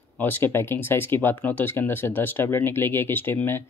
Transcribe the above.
और इसके packing size की बात करूँ तो इसके अंदर से 10 टैबलेट निकलेगी एक स्ट्रिप में।